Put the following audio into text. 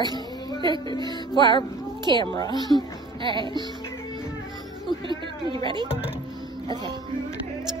For our camera. All right. You ready? Okay.